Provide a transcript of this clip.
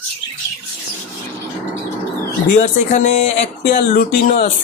Viewers, এখানে এক pair lutino আছে।